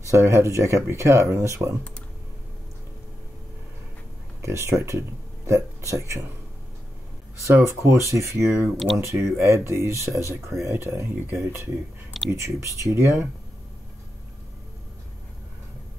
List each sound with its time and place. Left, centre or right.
0.1 s speech: right
4.4 s speech: right
7.3 s speech: right
8.7 s speech: centre
9.0 s speech: right